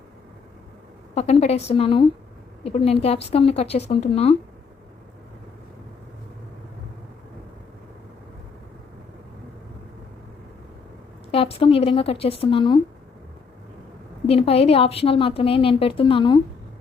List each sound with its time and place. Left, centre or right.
1.1 s a woman's voice: left
11.3 s a woman's voice: left
14.3 s a woman's voice: left